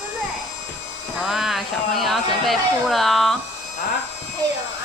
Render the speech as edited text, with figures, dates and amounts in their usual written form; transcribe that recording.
哇，小朋友要准备扑了哦。啊？